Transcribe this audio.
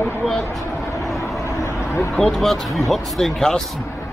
Codewort, nicht Codewort, wie hat's denn geheißen?